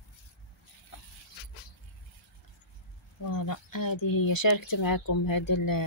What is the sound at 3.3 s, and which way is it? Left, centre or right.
Speech, left.